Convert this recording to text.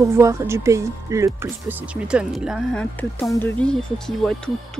Pour voir du pays le plus possible. Tu m'étonnes, il a un peu de temps de vie, il faut qu'il voit tout, tout.